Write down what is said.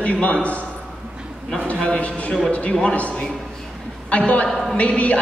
Few months. I'm not entirely sure what to do, honestly. I thought maybe